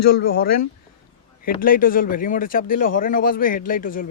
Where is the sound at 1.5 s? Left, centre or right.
Left.